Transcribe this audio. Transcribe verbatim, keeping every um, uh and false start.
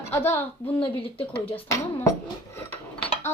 Ada, bununla birlikte koyacağız, tamam mı?